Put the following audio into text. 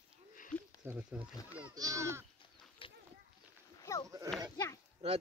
चला चला चला.